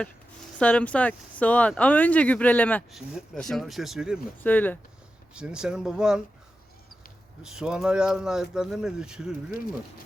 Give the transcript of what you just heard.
Sarımsak, soğan ama önce gübreleme. Şimdi ben sana bir şey söyleyeyim mi? Söyle. Şimdi senin baban soğanlar yarın ayıklandırmadı çürür, biliyor musun?